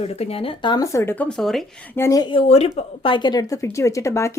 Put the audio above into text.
എടുക്കും, ഞാൻ താമസം എടുക്കും, സോറി. ഞാൻ ഒരു പാക്കറ്റ് എടുത്ത് ഫ്രിഡ്ജിൽ വെച്ചിട്ട് ബാക്കി.